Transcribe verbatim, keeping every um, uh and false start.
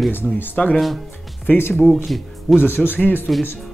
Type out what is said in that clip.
No Instagram, Facebook, usa seus histories.